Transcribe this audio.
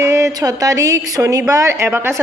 6 তারিখ শনিবার অ্যাবাকাস।